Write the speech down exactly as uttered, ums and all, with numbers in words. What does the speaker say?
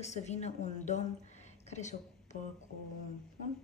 Să vină un domn care se ocupă cu un